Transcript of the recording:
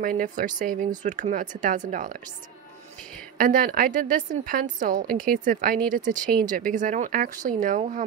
My Niffler savings would come out to $1,000. And then I did this in pencil in case if I needed to change it, because I don't actually know how